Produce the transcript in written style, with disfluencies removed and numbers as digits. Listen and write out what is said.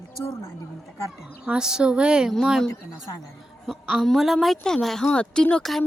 चोरून आणली म्हणे त्या कार्ट्यानं. असं वय माय. मोठेपणा सांगायला. मला माहित नाही बाय. हां, तिनं काय.